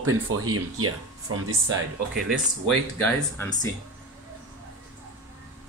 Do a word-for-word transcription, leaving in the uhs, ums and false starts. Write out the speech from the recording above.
Open for him here from this side. Okay, let's wait, guys, and see.